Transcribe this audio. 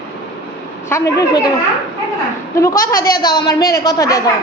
সামনে বৃহস্পতিবার। তুমি কথা দিয়ে দাও, আমার মেয়ের কথা দিয়ে দাও।